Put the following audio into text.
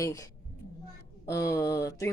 Like 3